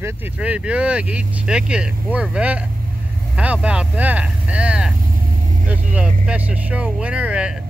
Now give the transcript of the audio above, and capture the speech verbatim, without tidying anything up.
fifty-three Buick E-Ticket Corvette. How about that? Yeah. This is a Best of Show winner at